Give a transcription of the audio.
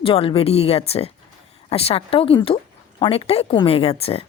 জল বেরিয়ে গেছে আর শাকটাও কিন্তু অনেকটাই কমে গেছে।